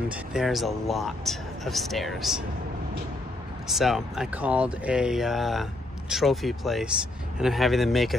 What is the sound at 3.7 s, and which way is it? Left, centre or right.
Speech, centre.